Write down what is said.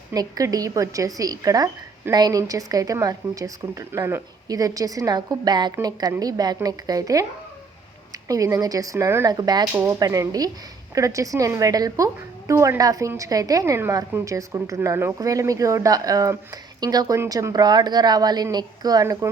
Neck deep వచ్చేసి ఇక్కడ 9 ఇంచెస్కి అయితే మార్కింగ్ చేసుకుంటున్నాను. ఇది వచ్చేసి నాకు బ్యాక్ నెక్ అండి. బ్యాక్ నెక్ అయితే ఈ విధంగా చేస్తున్నాను. నాకు బ్యాక్ ఓపెన్ అండి. ఇక్కడ వచ్చేసి నేను వెడల్పు 2.5 ఇంచ్కి అయితే నేను మార్కింగ్ చేసుకుంటున్నాను. ఒకవేళ మీకు ఇంకా కొంచెం బ్రాడ్గా రావాలి నెక్.